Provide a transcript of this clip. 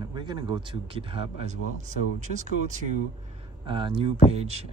We're gonna go to GitHub as well. So just go to new page.